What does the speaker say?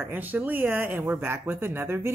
And Sheleah, and we're back with another video.